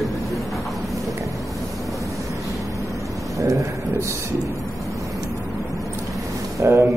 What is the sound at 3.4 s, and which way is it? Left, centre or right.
Speech, right.